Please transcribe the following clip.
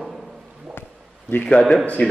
Jika ada, sila.